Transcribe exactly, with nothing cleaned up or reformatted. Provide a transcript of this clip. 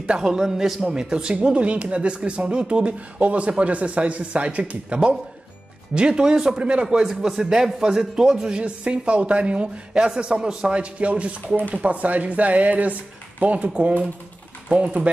Tá rolando nesse momento. É o segundo link na descrição do YouTube, ou você pode acessar esse site aqui, tá bom? Dito isso, a primeira coisa que você deve fazer todos os dias, sem faltar nenhum, é acessar o meu site, que é o desconto passagens aéreas ponto com ponto b r.